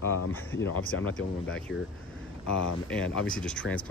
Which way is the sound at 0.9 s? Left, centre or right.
Left.